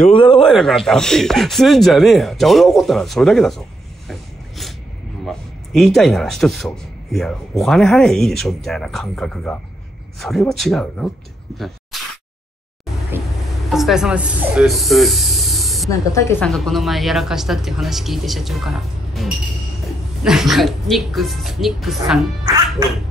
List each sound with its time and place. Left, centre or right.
0.0 s speech: centre
0.4 s a man's voice: centre
4.1 s a sound: centre
5.2 s a man's voice: centre
11.5 s a sound: centre
13.7 s a man's voice: centre